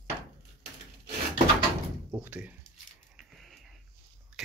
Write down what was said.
Ух ты.